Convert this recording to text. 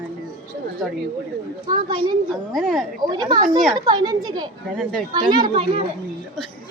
തുടങ്ങി. അങ്ങനെ അത് മുന്നെയാ. ഞാനെന്താ ഇട്ടെന്ന് പോലും ഓർമ്മയില്ല.